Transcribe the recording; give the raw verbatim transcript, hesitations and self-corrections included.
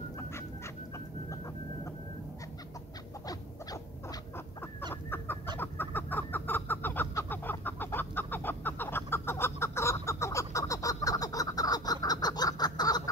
(no speech)